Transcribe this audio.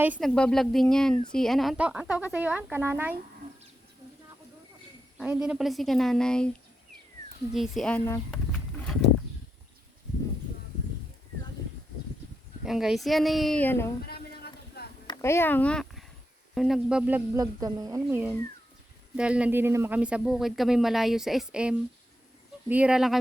Guys, nagba-vlog din yan. Si ano, ang tawag ka sa'yo, an? Kananay? Ay, hindi na pala si Kananay. Si JC Ana. Yan guys, yan eh, ano. Kaya nga, nagba-vlog-vlog kami. Alam mo yun? Dahil nandito naman kami sa bukid, kami malayo sa SM. Bira lang kami.